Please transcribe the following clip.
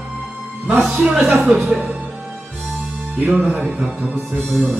真っ白なシャツを着て、色の剥げた貨物船のような。